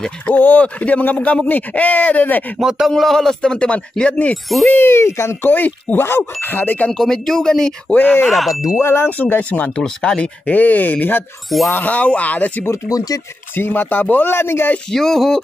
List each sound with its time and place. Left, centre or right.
0.3 s speech: left
2.9 s speech: centre
4.6 s speech: left
5.4 s speech: left
6.9 s speech: centre
7.9 s speech: left
8.3 s speech: centre
8.7 s speech: left
9.4 s speech: left
9.8 s speech: centre
12.8 s speech: left
13.6 s speech: left
14.9 s speech: centre